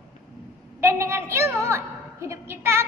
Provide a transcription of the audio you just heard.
Dan dengan ilmu, hidup kita